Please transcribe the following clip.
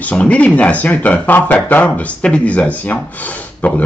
Son élimination est un fort facteur de stabilisation pour le